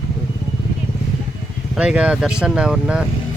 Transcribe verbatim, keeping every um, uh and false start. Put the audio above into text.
ಅಲ್ಲ, ಈಗ ದರ್ಶನ್ ಅವ್ರನ್ನ.